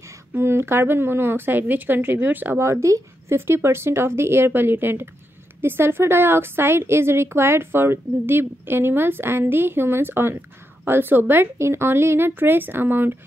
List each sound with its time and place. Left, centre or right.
0.3 s a woman's voice: right
2.6 s a woman's voice: right